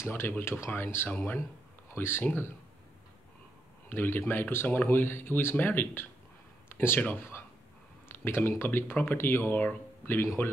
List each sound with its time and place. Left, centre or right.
0.0 s speech: left
3.9 s speech: left
6.7 s a sound: left
8.2 s speech: left